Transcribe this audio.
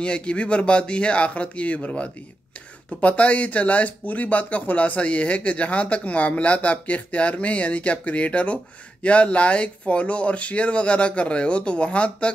की भी बर्बादी है, आखिरत की भी बर्बादी है। तो पता ये चला, इस पूरी बात का खुलासा ये है कि जहाँ तक मामलात आपके इख्तियार में है, यानी कि आप क्रिएटर हो या लाइक, फॉलो और शेयर वगैरह कर रहे हो, तो वहाँ तक।